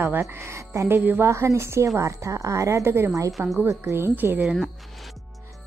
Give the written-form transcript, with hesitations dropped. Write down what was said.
അവർ തന്റെ വിവാഹ നിശ്ചയ വാർത്ത ആരാധകരുമായി പങ്കുവെക്കുകയും ചെയ്തിരുന്നു.